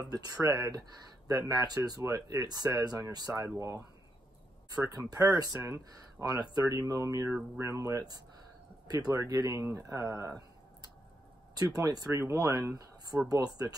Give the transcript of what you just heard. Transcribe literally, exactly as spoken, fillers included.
The tread that matches what it says on your sidewall. For comparison, on a thirty millimeter rim width, people are getting uh, two point three one for both the